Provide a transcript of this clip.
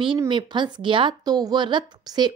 में फंस गया तो वह रथ से।